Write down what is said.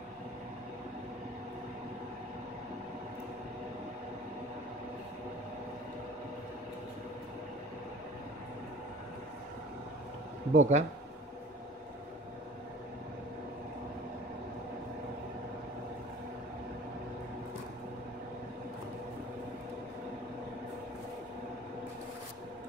Boca.